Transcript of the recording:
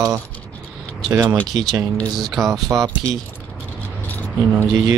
Check out my keychain. This is called Fobkey. You know, you